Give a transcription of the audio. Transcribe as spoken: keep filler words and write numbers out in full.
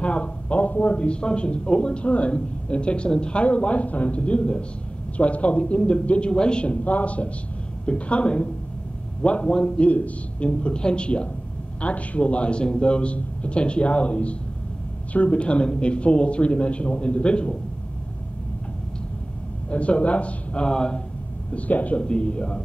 Have all four of these functions over time, and it takes an entire lifetime to do this. That's why it's called the individuation process, becoming what one is in potentia, actualizing those potentialities through becoming a full three-dimensional individual. And so that's uh, the sketch of the uh,